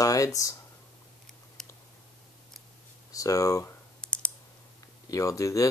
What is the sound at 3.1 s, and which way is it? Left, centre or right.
Speech, left.